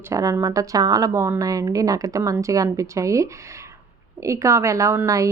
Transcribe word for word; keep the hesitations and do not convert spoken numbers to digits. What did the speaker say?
వచ్చారనమాట. చాలా బాగున్నాయండి, నాకైతే మంచిగా అనిపించాయి. ఇక అవి ఎలా ఉన్నాయి?